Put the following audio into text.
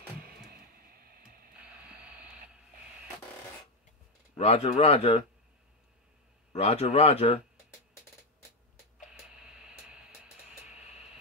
Roger, roger. Roger, roger.